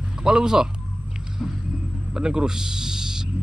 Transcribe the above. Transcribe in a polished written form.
Kepala besar. Badan kurus.